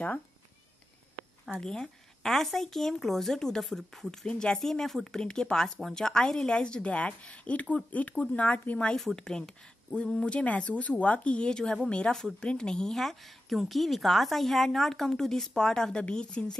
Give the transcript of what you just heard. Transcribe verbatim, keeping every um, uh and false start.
आगे है, As I came closer to the footprint, जैसे ही मैं फुटप्रिंट के पास पहुंचा, I realized that it could it could not be my footprint. मुझे महसूस हुआ कि ये जो है वो मेरा फुटप्रिंट नहीं है, क्योंकि because I had not come to this part of the beach since.